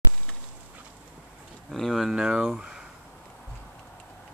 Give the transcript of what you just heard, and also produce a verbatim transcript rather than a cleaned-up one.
Anyone know?